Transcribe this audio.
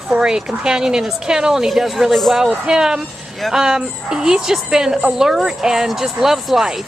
For a companion in his kennel, and he does really well with him. Yep. He's just been alert and just loves life.